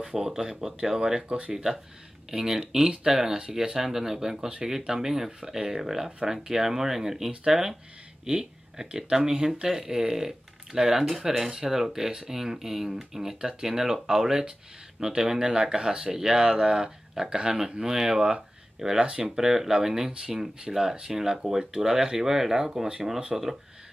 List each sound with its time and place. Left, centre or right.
0.0 s speech: centre